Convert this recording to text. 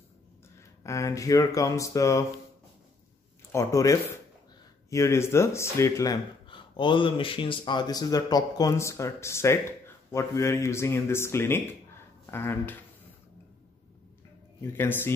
And here comes the autoref. Here is the slit lamp. All the machines are, this is the Topcon's set, what we are using in this clinic. And you can see